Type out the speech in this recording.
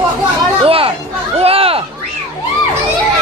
Kuha! Kuha!